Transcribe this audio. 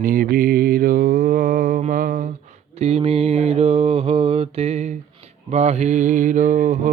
নিবিড় আমা তিমির হতে বাহির।